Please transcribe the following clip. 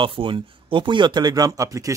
Phone, open your Telegram application.